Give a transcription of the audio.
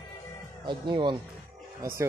Одни вон на.